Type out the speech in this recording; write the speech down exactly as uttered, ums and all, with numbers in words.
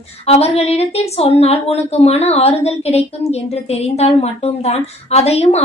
அவர்களிடத்தில் சொன்னால் உனக்கு மன ஆறுதல் கிடைக்கும் என்று தெரிந்தால் மட்டும்தான் அதையும்.